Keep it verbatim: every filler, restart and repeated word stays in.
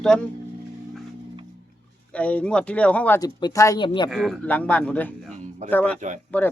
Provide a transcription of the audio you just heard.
ตอน ไอ้งวดที่แล้วเขาว่าจะไปถ่ายเงียบๆอยู่หลังบ้านพุ่นเด้ อืมบ่ได้ไปจ่อย บ่ได้